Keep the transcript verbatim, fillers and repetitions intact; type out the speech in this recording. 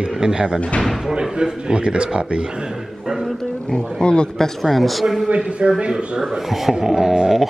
In heaven. Look at this puppy. Oh, look, best friends. When we went to Fairbanks. Oh.